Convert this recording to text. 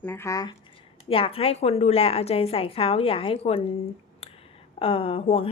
นะคะ อยากให้คนดูแลเอาใจใส่เขาอยากให้คน ห่วง